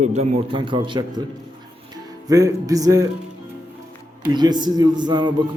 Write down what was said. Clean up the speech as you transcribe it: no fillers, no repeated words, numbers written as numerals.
Problem ortadan kalkacaktır. Ve bize ücretsiz yıldızname bakım